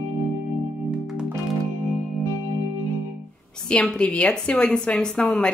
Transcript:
Всем привет! Сегодня с вами снова Мария.